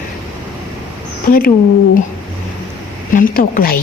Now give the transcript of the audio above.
เพื่อดู น้ำตกไหล